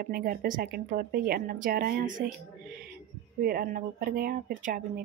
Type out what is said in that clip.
अपने घर पे सेकंड फ्लोर पे। ये अर्नब जा रहा है यहाँ से, फिर अर्नब ऊपर गया, फिर चाबी मेरे।